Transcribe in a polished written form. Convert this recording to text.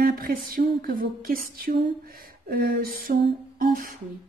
L'impression que vos questions sont enfouies.